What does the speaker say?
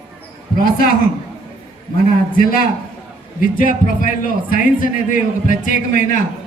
ప్రోత్సాహం మన జిల్లా విద్యా ప్రొఫైల్లో సైన్స్ అనేది ఒక ప్రత్యేకమైన.